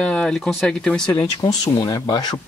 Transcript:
Ele consegue ter um excelente consumo, né? Baixo